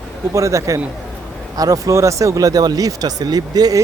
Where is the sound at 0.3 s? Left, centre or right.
Right.